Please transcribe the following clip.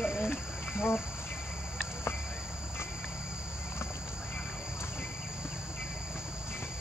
What?